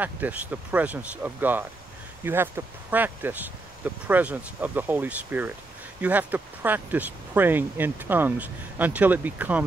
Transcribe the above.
Practice the presence of God. You have to practice the presence of the Holy Spirit. You have to practice praying in tongues until it becomes